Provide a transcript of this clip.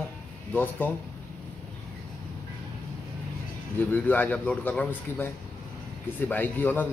दोस्तों, ये वीडियो आज अपलोड कर रहा हूँ इसकी मैं, किसी भाई की हो ना।